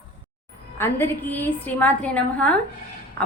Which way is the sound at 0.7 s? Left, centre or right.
Centre.